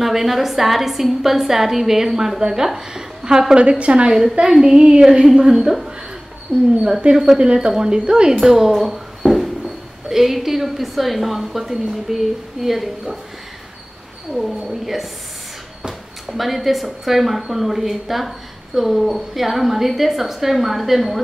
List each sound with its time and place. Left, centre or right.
0.0 s a woman's voice: centre
3.5 s a woman's voice: right
4.4 s speech: right
6.5 s speech: right
7.0 s a woman's voice: right
7.5 s speech: right
8.3 s a woman's voice: centre
8.8 s a sound: centre
10.0 s a woman's voice: centre
14.3 s a woman's voice: centre
16.3 s a woman's voice: centre